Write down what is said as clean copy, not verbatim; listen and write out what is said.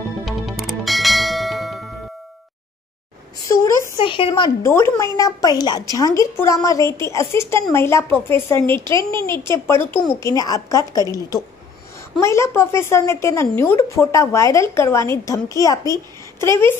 સુરત શહેરમાં 1.5 મહિના પહેલા જહાંગીરપુરામાં રહેતી આસિસ્ટન્ટ મહિલા પ્રોફેસરની ટ્રેનની નીચે પડતું મૂકીને આપઘાત કરી લીધો. મહિલા પ્રોફેસરને તેના ન્યૂડ ફોટા વાયરલ કરવાની ધમકી આપી 23.